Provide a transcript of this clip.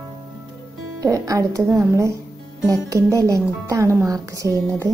അടുത്തത് നമ്മൾ നെക്കിന്റെ ലെങ്ത്താണ് മാർക്ക് ചെയ്യുന്നത്.